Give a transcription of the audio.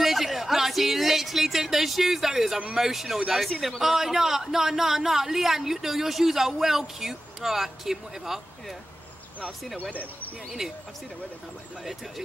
She literally took the shoes though. It was emotional though. I've seen them on the Oh no. Leanne, you know your shoes are well cute. All right, Kim, whatever. Yeah. No, I've seen her wear them. Yeah, innit? I've seen her wear them. I wear them better.